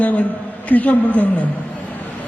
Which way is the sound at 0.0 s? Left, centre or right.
Left.